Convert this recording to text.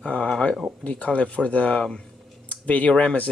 What do you call it, for the video RAM, as